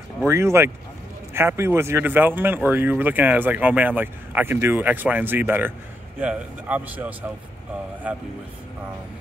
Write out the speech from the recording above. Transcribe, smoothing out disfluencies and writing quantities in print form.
Were you like happy with your development, or you were looking at it as like, oh man, like I can do X, Y, and Z better? Yeah, obviously I was happy with